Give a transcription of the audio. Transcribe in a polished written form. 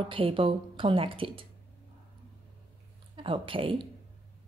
Cable connected. Okay.